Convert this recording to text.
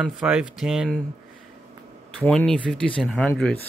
5, 10, 20, 50s, and hundreds.